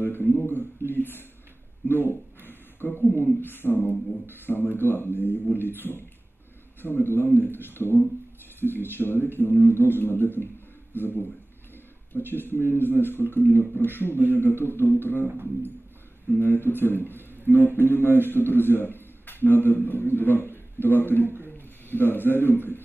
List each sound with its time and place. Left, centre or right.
0.0 s a sound: left
4.7 s speech: left
16.3 s speech: left
18.0 s a man's voice: right
18.3 s a man's voice: left